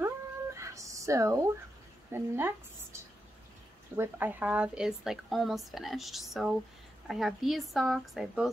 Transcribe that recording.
So the next WIP I have is like almost finished. So I have these socks, I have both.